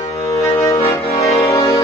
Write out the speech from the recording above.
(no speech)